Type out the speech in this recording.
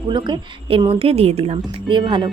গুলোকে এর মধ্যে দিয়ে দিলাম। দিয়ে ভালো।